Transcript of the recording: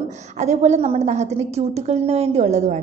അതേപോലെ നമ്മുടെ നഖത്തിന്റെ ക്യൂട്ടിക്കിളിന് വേണ്ടിയുള്ളതുമാണ്.